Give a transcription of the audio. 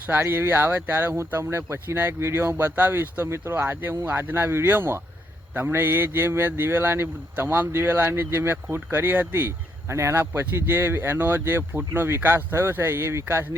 સારી એવી આવે ત્યારે હું તમને પછીના એક વિડીયોમાં બતાવીશ. તો મિત્રો, આજે હું આજના વિડીયોમાં તમને એ જે મેં દિવેલાની તમામ દિવેલાની જે મેં ખૂટ કરી હતી અને એના પછી જે એનો જે ફૂટનો વિકાસ થયો છે એ વિકાસની.